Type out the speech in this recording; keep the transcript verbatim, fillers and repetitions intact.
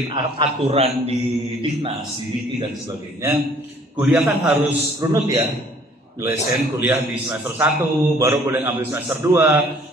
Aturan di Diknas, di Dikti dan sebagainya, kuliah kan harus runut ya. Nyelesain kuliah di semester satu, baru boleh ngambil semester dua.